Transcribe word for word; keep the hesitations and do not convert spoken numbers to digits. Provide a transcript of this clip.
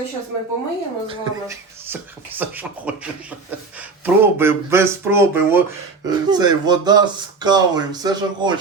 Зараз ми помиємо з вами. Все, все, що хочеш. Проби, без проби, во- цей, вода з кавою, все, що хочеш.